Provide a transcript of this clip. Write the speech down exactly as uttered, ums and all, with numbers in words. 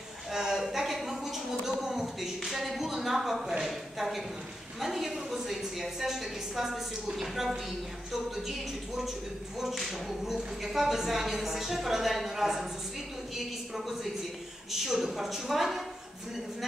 Е, Так як ми хочемо допомогти, щоб це не було на папері, так як ми. У мене є пропозиція все ж таки скласти сьогодні правління, тобто діючу творчу, творчу таку групу, яка би зайнялася ще паралельно разом з освітою і якісь пропозиції щодо харчування.